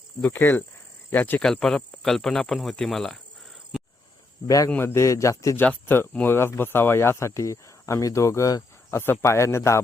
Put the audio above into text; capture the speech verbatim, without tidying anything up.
दुखेल याची कल्पना कल्पना पण होती मला. बॅगमध्ये जास्तीत जास्त मुरघास बसावा यासाठी आम्ही दोघं असं पायाने दाब.